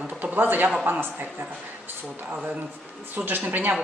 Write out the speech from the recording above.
Тобто була заява пана Спектора в суд, але суд же ж не прийняв.